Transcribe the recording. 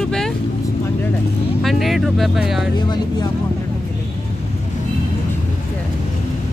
रुपये? 100 है। 100 रुपये पर यार्ड। ये वाली भी आपको 100 में मिलेगी।